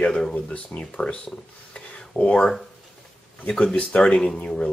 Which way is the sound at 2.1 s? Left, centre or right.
Left.